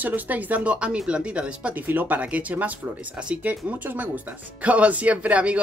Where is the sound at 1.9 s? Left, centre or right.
Right.